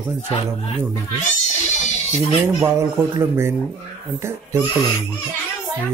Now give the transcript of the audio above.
చాలామంది ఉన్నారు. ఇది మెయిన్ బాగల్కోట్లో మెయిన్ అంటే టెంపుల్ అన్నమాట.